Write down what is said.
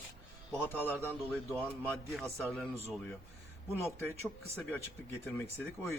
Bu hatalardan dolayı doğan maddi hasarlarınız oluyor. Bu noktaya çok kısa bir açıklık getirmek istedik. O